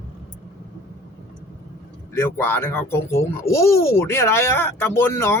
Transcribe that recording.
เลี้ยวขวานะครับโค้งๆโอ้นี่อะไรฮะตำบลหนอง